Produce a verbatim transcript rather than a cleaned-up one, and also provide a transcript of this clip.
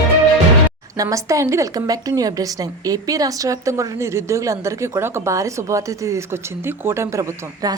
నమస్తే అండి, welcome back to New Updates Nine. A P రాష్ట్ర వ్యాప్తంగా ఉన్న నిరుద్యోగులందరికీ కూడా ఒక భారీ శుభవార్త తీసుకొచ్చింది కూటమి ప్రభుత్వం.